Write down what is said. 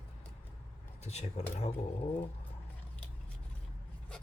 또 제거를 하고.